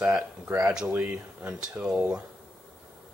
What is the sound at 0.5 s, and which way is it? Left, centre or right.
Speech, right.